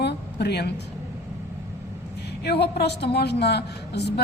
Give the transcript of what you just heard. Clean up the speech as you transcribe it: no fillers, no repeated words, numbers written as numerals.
Print. Його просто можна зберегти.